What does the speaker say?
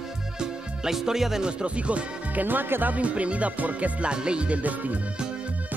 La historia de nuestros hijos que no ha quedado imprimida porque es la ley del destino.